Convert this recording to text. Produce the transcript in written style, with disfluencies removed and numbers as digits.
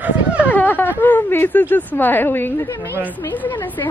Oh, Mace is just smiling. Look at Mace. Mace is going to say